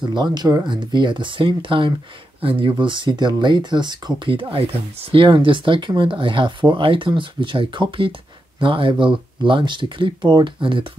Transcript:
The launcher and V at the same time, and you will see the latest copied items. Here in this document I have 4 items which I copied. Now I will launch the clipboard and it